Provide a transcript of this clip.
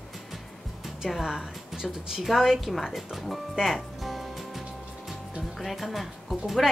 じゃあちょっと違う駅までと思って、どのくらいかな、5個ぐらい。